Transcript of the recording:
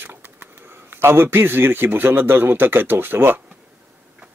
А выписывать грехи будут, она должна быть такая толстая. Во.